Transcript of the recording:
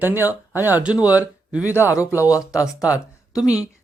चैतन्य आणि अर्जुनवर विविध आरोप लावत असतात. तुम्ही.